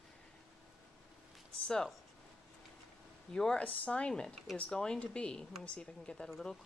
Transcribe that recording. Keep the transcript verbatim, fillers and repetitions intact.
So your assignment is going to be, let me see if I can get that a little